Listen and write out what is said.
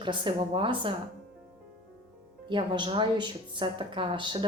Красива ваза. Я вважаю, що це така шедевральна.